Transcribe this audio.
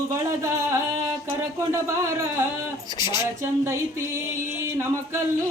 ಬಳಗ ಕರಕೊಂಡ ಬಾರ, ಬಾಳ ಚಂದ ಐತಿ ನಮ್ಮ ಕಲ್ಲು.